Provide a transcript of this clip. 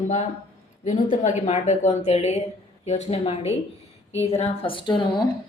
ತುಂಬ ವಿನೂತನವಾಗಿ ಮಾಡಬೇಕು ಅಂತೇಳಿ ಯೋಚನೆ ಮಾಡಿ ಈ ಥರ ಫಸ್ಟು.